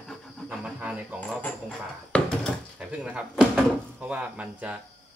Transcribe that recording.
นำมาทาในกล่องล่อผึ้งโพรงป่า ไข่ผึ้งนะครับ เพราะว่ามันจะ